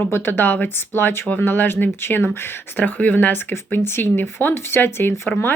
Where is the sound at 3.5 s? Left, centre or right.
Left.